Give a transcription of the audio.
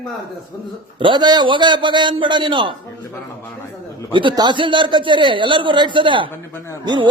ರೋದಯ ಹೋಗಯ್ಯ ಪಗಯ್ಯ ಅನ್ಬೇಡ ನೀನು. ಇದು ತಹಸೀಲ್ದಾರ್ ಕಚೇರಿ, ಎಲ್ಲರಿಗೂ ರೈಟ್ಸ್ ಅದೆ. ನೀನು.